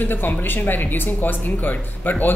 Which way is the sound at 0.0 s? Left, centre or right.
Left.